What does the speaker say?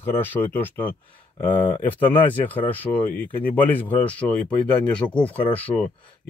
Хорошо, и то, что эвтаназия хорошо, и каннибализм хорошо, и поедание жуков хорошо.